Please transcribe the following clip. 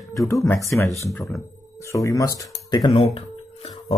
due to maximization problem. So you must take a note.